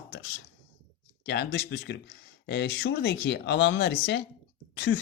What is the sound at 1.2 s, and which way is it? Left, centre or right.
Speech, left.